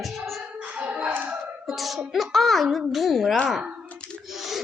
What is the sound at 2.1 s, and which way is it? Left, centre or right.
Speech, centre.